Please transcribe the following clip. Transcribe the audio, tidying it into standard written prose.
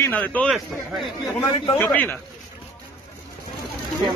Opina de todo esto? ¿Qué opina?